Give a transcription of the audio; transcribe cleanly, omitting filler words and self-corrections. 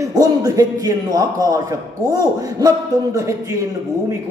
ಒಂದು ಹೆಜ್ಜೆಯನ್ನು ಆಕಾಶಕ್ಕೂ ಮತ್ತೊಂದು ಹೆಜ್ಜೆಯನ್ನು ಭೂಮಿಗೂ.